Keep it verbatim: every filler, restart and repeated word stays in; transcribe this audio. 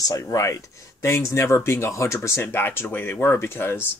Like, right, things never being a hundred percent back to the way they were, because